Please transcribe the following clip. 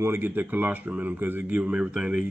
Want to get that colostrum in them because it give them everything they